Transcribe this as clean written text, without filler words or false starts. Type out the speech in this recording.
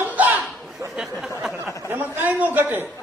એમાં કાંઈ ન ઘટે.